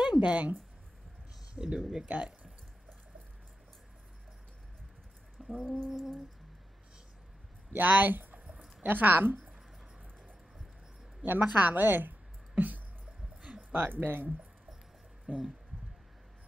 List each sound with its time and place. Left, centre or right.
0.2 s speech: right
1.6 s speech: centre
2.0 s speech: right
5.6 s music: centre
7.7 s speech: right
8.5 s a sound: right
11.4 s a woman's voice: right
15.3 s speech: centre